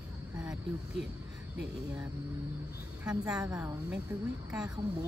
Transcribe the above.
Và điều kiện để tham gia vào Mentor Week K04.